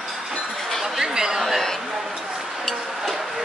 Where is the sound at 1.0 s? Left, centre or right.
Right.